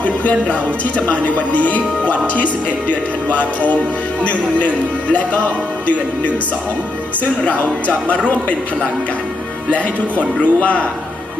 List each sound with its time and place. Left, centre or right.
0.0 s music: left
5.8 s music: left
7.4 s music: left
9.7 s music: left